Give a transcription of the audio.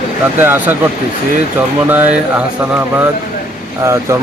তাতে আশা করতেছি চরমোনাই আহসানাবাদ।